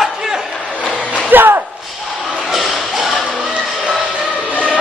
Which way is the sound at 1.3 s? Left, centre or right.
Right.